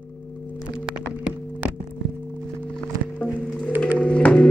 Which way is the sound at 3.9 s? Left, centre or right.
Left.